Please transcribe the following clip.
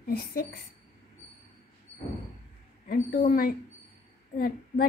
Is 6 and 2 but.